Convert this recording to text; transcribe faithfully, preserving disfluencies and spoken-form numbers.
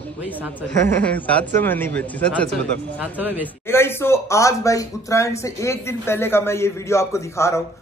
वही सात सौ। सात सौ में नहीं बेची, सच सच बताओ। सात सौ में बेची। गाइस सो आज भाई उत्तरायण से एक दिन पहले का मैं ये वीडियो आपको दिखा रहा हूँ।